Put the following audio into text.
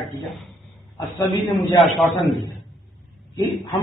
किया और सभी ने मुझे आश्वासन दिया कि हम।